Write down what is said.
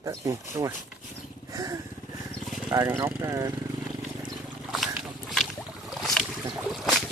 Ừ, đúng rồi. Ba con ốc.